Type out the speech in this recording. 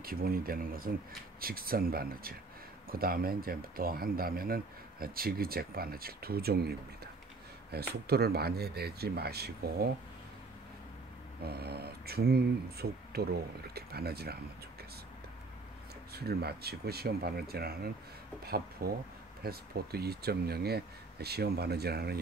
기본이 되는 것은 직선 바느질, 그 다음에 이제 더 한다면은 지그재그 바느질 두 종류입니다. 속도를 많이 내지 마시고 중속도로 이렇게 바느질을 하면 좋겠습니다. 수리를 마치고 시험 바느질하는 파포 패스포트 2.0에 시험 바느질하는.